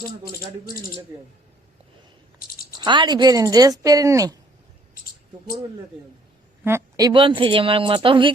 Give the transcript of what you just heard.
તો ઓલી ગાડી પડી ને લેતી આવે. હાડી પહેરીને, ડ્રેસ પહેરીને નહીં. તો ફોર વ્હીલ લેતી આવે. એ બંધ થઈ જાય માર્ગમાં તો.